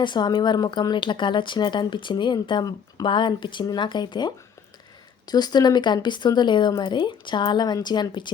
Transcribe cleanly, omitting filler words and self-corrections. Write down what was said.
స్వామివారి ముఖంలో ఇట్లా కళ వచ్చినట్టు అనిపించింది. ఎంత బాగా అనిపించింది నాకైతే. చూస్తున్నా మీకు అనిపిస్తుందో లేదో మరి, చాలా మంచిగా అనిపించింది.